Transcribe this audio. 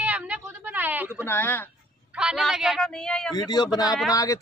हमने खुद बनाया है। खुद बनाया है। खाने लगे। का नहीं है, वीडियो बना बना के।